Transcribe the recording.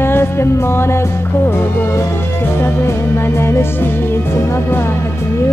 စမောနခိုကိုကစပွဲမနိုင်လို့ရှိရင်ကျမဘွားတမျိုး။